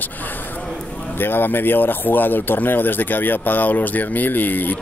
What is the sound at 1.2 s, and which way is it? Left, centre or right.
Speech, left.